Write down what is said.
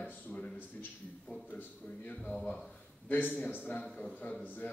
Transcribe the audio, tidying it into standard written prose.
Suverenistički potez koji nijedna ova desnija stranka od HDZ-a.